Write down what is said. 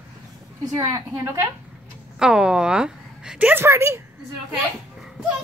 Is your hand okay? Aw. Dance party! Is it okay?